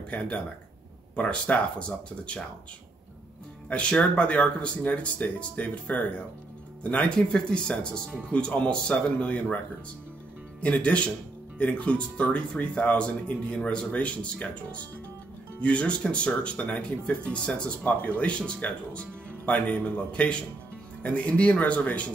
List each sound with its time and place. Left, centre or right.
0.1 s speech: left
3.6 s speech: left
10.6 s speech: left
20.1 s speech: left